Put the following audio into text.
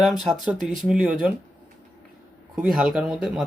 730 মিলি ওজন, খুবই হালকার মধ্যে।